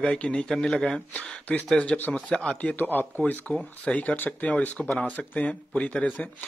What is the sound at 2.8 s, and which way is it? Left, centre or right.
Speech, left.